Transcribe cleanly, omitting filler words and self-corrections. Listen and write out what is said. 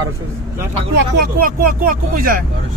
আকু আকু আকু আকু আকু আকু কই যায়?